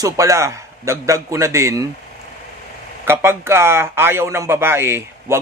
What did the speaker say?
So pala, dagdag ko na din, kapag ka ayaw ng babae, wag